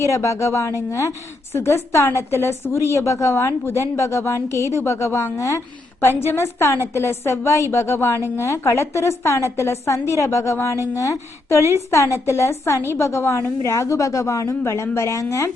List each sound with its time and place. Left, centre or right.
0.0 s a woman's voice: left